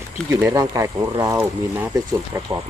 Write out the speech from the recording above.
ที่อยู่ในร่างกายของเรามีน้ำเป็นส่วนประกอบ